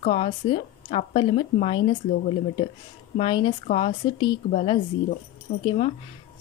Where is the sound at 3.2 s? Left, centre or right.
Centre.